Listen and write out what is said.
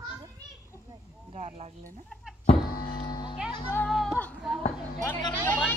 गार लागलं ना.